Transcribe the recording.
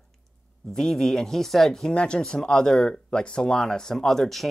VeVe, and he said, he mentioned some other, like Solana, some other chains.